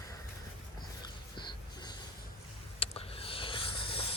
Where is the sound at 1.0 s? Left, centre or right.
Centre.